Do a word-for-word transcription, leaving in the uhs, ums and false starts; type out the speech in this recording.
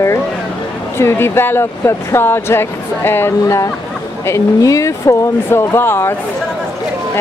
To develop uh, projects and, uh, and new forms of art.